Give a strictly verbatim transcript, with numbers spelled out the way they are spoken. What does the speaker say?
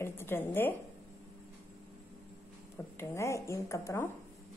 எடுத்துகிட்டு வந்து போட்டுருங்க. இதுக்கப்புறம்.